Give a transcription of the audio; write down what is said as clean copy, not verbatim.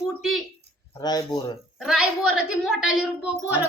फुटी. रायबोर. राय बोर, ती मोठाली बोर.